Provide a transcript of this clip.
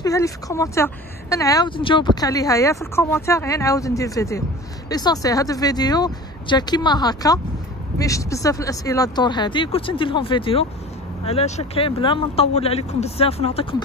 بها لي في commentaire، نعاود نجاوبك عليها يا في ال commentaire يا نعاود ندير فيديو. L'essentiel هذا الفيديو جا كيما هكا، mais شفت بزاف الأسئلة الدور هذه، قلت ندير لهم فيديو. علاش كاين بلا ما نطول عليكم بزاف ونعطيكم.